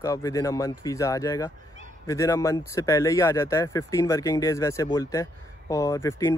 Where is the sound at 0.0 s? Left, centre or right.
Centre.